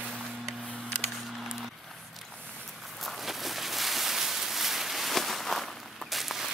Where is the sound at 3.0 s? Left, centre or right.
Centre.